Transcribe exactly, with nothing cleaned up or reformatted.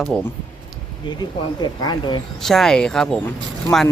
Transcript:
ผม อยู่ที่ความเกิดการโดย ใช่ครับผมมัน